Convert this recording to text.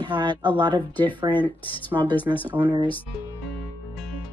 Had a lot of different small business owners.